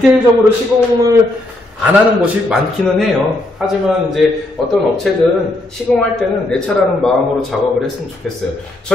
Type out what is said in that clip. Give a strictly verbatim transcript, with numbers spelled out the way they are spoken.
디테일적으로 시공을 안 하는 곳이 많기는 해요. 하지만 이제 어떤 업체든 시공할 때는 내 차라는 마음으로 작업을 했으면 좋겠어요.